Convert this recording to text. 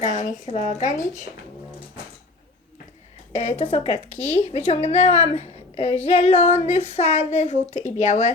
Nie chcę bałaganić. To są kredki. Wyciągnęłam zielony, szary, żółty i biały.